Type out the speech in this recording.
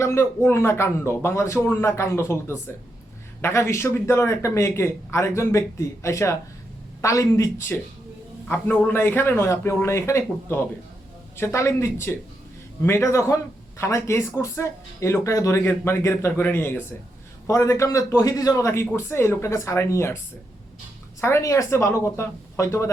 যে ওড়না কাণ্ড, বাংলাদেশে ওড়না কাণ্ড চলতেছে। ঢাকা বিশ্ববিদ্যালয়ের একটা মেয়েকে আরেকজন ব্যক্তি এসা তালিম দিচ্ছে, আপনি ওড়না এখানে নয়, আপনি ওড়না এখানে করতে হবে। সে তালিম দিচ্ছে। মেয়েটা যখন থানায় কেস করছে, এই লোকটাকে ধরে মানে গ্রেপ্তার করে নিয়ে গেছে। পরে দেখলাম যে তৌহিদি জনতা কি করছে, এই লোকটাকে ছাড়াই নিয়ে আসছে। ছাড়াই নিয়ে আসছে, ভালো কথা, হয়তো বা।